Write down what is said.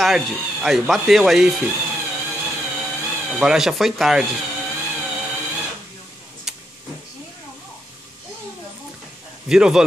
Tarde. Aí, bateu aí, filho. Agora já foi tarde. Viram?